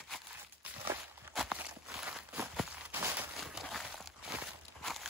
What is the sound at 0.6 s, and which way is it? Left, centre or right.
Walk, centre.